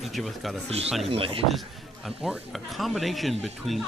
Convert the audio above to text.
Each of us got a free Honeybell, which is a combination between